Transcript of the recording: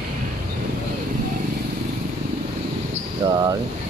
Gagi.